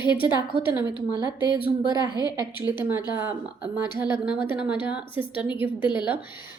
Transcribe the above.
हे जे दाखवते ना मी तुम्हाला ते झुंबर आहे. ॲक्च्युली ते माझ्या लग्नामध्ये ना माझ्या सिस्टरनी गिफ्ट दिलेलं.